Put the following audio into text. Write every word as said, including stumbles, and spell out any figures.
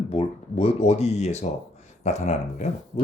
뭘, 뭐 어디에서 나타나는 거예요?